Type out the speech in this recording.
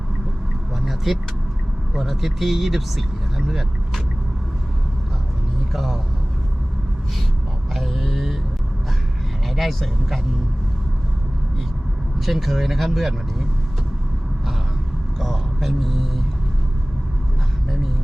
วันอาทิตย์ที่ 24 นะครับเพื่อน วันนี้ก็ ออกไป หารายได้เสริมกัน อีกเช่นเคยนะครับเพื่อนวันนี้ ก็ไม่มี